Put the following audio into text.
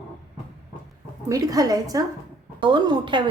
मीठ घालायचं. 2 मोठ्या.